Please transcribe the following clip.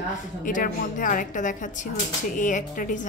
এটার মধ্যে আরেকটা দেখাচ্ছি হচ্ছে এই একটা ডিজাইন।